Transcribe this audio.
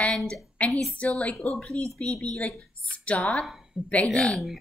And he's still like, oh, please, baby, like, stop begging.